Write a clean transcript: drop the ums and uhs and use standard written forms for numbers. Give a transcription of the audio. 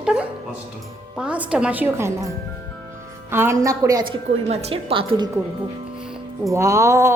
পাঁচটা। মাসিও খায় না। রান্না করে আজকে কই মাছের পাতুরি করব। ওয়াও।